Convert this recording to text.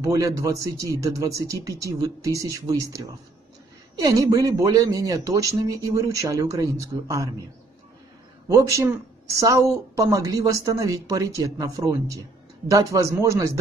Более 20 до 25 тысяч выстрелов. И они были более-менее точными и выручали украинскую армию. В общем, САУ помогли восстановить паритет на фронте, дать возможность.